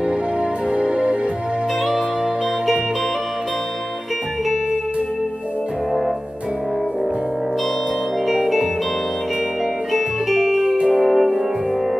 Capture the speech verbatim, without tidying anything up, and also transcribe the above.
(no speech)